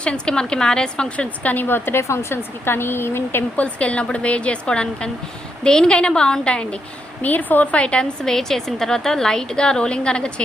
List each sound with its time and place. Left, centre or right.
0.0 s a woman's voice: centre
1.6 s speech: left
3.6 s a woman's voice: left
7.2 s a woman's voice: left
8.2 s a woman's voice: centre